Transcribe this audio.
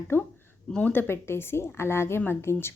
మూత పెట్టేసి అలాగే మగ్గించు.